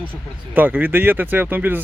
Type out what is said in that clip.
Так, віддаєте цей автомобіль за